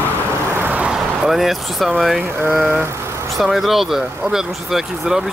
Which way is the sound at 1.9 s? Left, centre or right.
Centre.